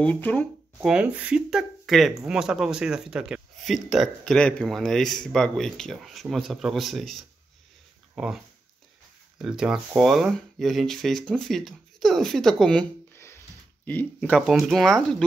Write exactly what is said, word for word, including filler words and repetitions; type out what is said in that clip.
Outro com fita crepe. Vou mostrar pra vocês a fita crepe. Fita crepe, mano, é esse bagulho aqui, ó. Deixa eu mostrar pra vocês. Ó. Ele tem uma cola e a gente fez com fita. Fita, fita comum. E encapamos de um lado, do